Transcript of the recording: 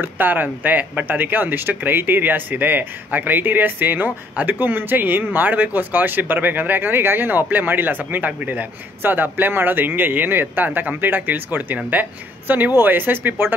ಕೊಡ್ತಾರಂತೆ. ಬಟ್ ಅದಕ್ಕೆ ಒಂದಿಷ್ಟು ಕ್ರೈಟೀರಿಯಾಸ್ ಇದೆ. ಆ ಕ್ರೈಟೀರಿಯಾಸ್ ಏನು, ಅದಕ್ಕೂ ಮುಂಚೆ ಏನು ಮಾಡಬೇಕು ಸ್ಕಾಲರ್ಶಿಪ್ ಬರಬೇಕಂದ್ರೆ, ಯಾಕಂದರೆ ಈಗಾಗಲೇ ನಾವು ಅಪ್ಲೈ ಮಾಡಿಲ್ಲ, ಸಬ್ಮಿಟ್ ಆಗಿಬಿಟ್ಟಿದೆ. ಸೊ ಅದು ಅಪ್ಲೈ ಮಾಡೋದು ಹೆಂಗೆ, ಏನು ಎತ್ತ ಅಂತ ಕಂಪ್ಲೀಟಾಗಿ ತಿಳಿಸ್ಕೊಡ್ತೀನಂತೆ. ಸೊ ನೀವು SSP portal.